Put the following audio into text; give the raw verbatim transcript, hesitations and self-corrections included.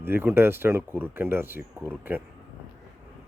ഇതിലേക്കും ടേസ്റ്റാണ് കുറുക്കന്റെ ഇറച്ചി, കുറുക്കൻ.